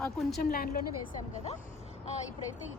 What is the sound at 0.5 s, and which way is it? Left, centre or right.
Speech, left.